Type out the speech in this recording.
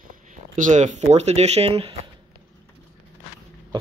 This is a fourth edition.